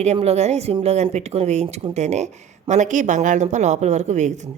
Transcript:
మీడియంలో కానీ సిమ్లో కానీ పెట్టుకొని వేయించుకుంటేనే మనకి బంగాళదుంప లోపల వరకు వేగుతుంది.